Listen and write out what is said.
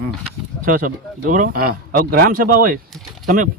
છ છ, બરોબર. હા. હવે ગ્રામ સભા હોય, તમે.